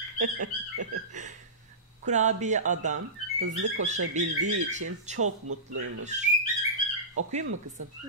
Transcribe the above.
Kurabiye adam hızlı koşabildiği için çok mutluymuş. Okuyayım mı kızım?